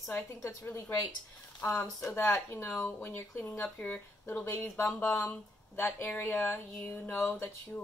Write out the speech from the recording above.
So I think that's really great, so that, you know, when you're cleaning up your little baby's bum bum, that area, you know that you